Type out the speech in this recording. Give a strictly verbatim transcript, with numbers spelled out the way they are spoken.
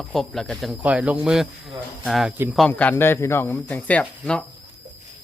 ครบแล้วก็จังค่อยลงมือ อ่ากินพร้อมกันได้อพี่น้องมันจังแซ่บเนาะ